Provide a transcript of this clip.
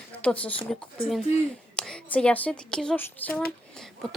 Хто це собі купив? Це я собі такий зошит взяла. Потім